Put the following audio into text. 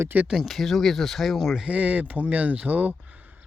어쨌든 계속해서 사용을 해 보면서.